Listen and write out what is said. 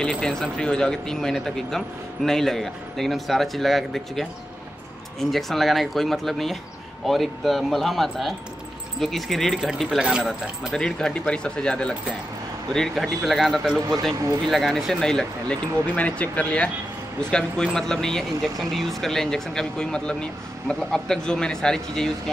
लिए tension free हो जाओगे, 3 महीने तक एकदम नहीं लगेगा। लेकिन हम सारा चीज़ लगा के देख चुके हैं, इंजेक्शन लगाने का कोई मतलब नहीं है। और एक मलहम आता है जो कि इसकी रीढ़ की हड्डी पे लगाना रहता है, मतलब रीढ़ की हड्डी पर ही सबसे ज़्यादा लगते हैं, तो रीढ़ की हड्डी पे लगाना रहता है। लोग बोलते हैं कि वो भी लगाने से नहीं लगते हैं, लेकिन वो भी मैंने चेक कर लिया है, उसका भी कोई मतलब नहीं है। इंजेक्शन भी यूज़ कर लिया, इंजेक्शन का भी कोई मतलब नहीं है। मतलब अब तक जो मैंने सारी चीज़ें यूज़ किया।